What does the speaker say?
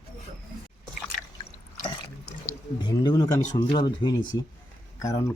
ভেন্ডিগুলোকে আমি সুন্দরভাবে ধুয়ে নিয়েছি, কারণ।